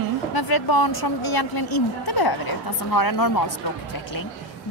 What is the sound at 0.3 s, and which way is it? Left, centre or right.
A woman's voice, left.